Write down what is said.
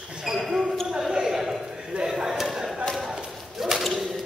哦，真的累了，累，还在单排，尤其。